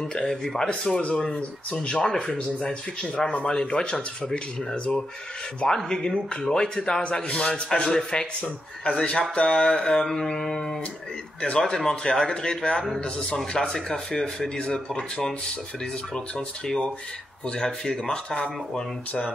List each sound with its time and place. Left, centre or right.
0.1 s a man's voice: left
0.4 s speech: centre
0.7 s a man's voice: left
1.9 s a man's voice: centre
5.7 s mantra: centre
6.0 s a man's voice: centre
8.9 s mantra: left
11.5 s a man's voice: centre
14.1 s mantra: centre
16.3 s mantra: centre
17.5 s a man's voice: centre